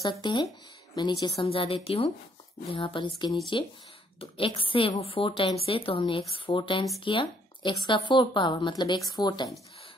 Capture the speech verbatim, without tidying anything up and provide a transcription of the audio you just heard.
सकते हैं। मैं नीचे समझा देती हूँ, यहाँ पर इसके नीचे तो x है वो फोर टाइम्स है, तो हमने x four times किया, x का फोर पावर मतलब x four times.